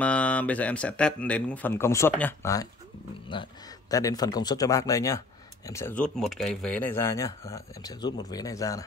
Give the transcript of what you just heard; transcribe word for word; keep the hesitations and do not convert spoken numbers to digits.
À, bây giờ em sẽ test đến phần công suất nhá. Đấy. Đấy. Test đến phần công suất cho bác đây nhá. Em sẽ rút một cái vế này ra nhá. Đấy, em sẽ rút một vế này ra này.